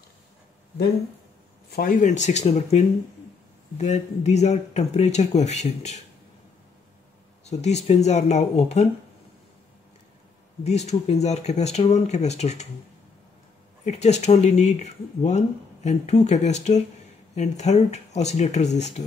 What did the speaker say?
Then 5 and 6 number pin, that these are temperature coefficient. So these pins are now open. These two pins are capacitor 1, capacitor 2. It just only need 1 and 2 capacitor and third oscillator resistor.